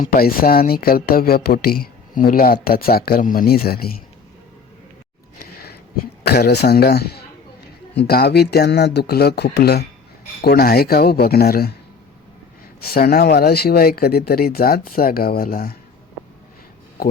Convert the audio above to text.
पैसा आणि कर्तव्यापोटी मुलं आता चाकरमनी झाली. खरं सांगा, गावी त्यांना दुखलं खुपलं कोण आहे का हो बघणारं? सणावाराशिवाय कधीतरी जात जा गावाला.